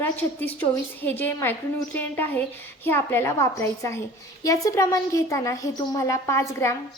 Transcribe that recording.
3624 हे जे मायक्रोन्यूट्रिएंट आहे हे आपल्याला वापरायचं आहे. याचं प्रमाण घेताना हे तुम्हाला 5 ग्रॅम.